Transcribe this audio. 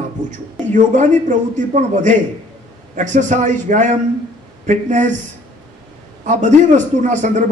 આપું છું. યોગાની પ્રવૃત્તિ પણ વધે, એક્સરસાઇઝ, વ્યાયામ, ફિટનેસ, આ બધી વસ્તુના સંદર્ભ.